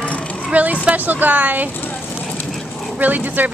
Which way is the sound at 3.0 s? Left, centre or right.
Right.